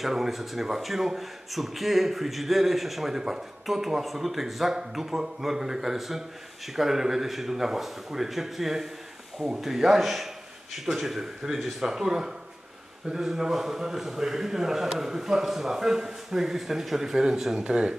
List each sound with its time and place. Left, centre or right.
0.0 s a man's voice: centre